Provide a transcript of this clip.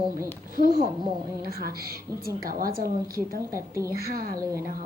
งเองเพิ่ง6 โมงเองนะคะ จริงๆกะว่าจะลงคลิปตั้งแต่ตี 5เลยนะคะ